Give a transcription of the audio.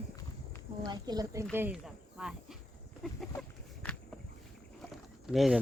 હું આ કિલો તો બેસી જાઉં માહે. બે.